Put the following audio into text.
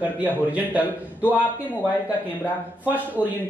कर दिया हॉरिजॉन्टल, तो आपके मोबाइल का कैमरा फर्स्ट